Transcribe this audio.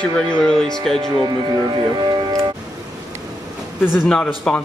Your regularly scheduled movie review. This is not a sponsored.